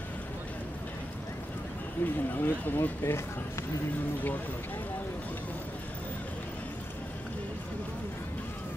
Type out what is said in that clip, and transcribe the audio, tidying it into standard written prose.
Wir haben auch etwa mal Pech gehabt, das ist immer noch gut gelaufen.